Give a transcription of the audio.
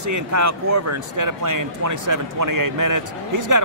Seeing Kyle Korver, instead of playing 27, 28 minutes, he's got to